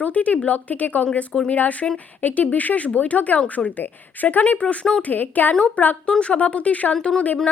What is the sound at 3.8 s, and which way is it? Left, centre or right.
A woman's voice, left.